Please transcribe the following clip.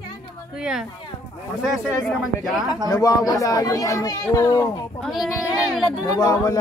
Kuya. Ang saya-saya naman dyan. Nawawala yung ano ko. Ang ingay-ingay nila dun. Nawawala.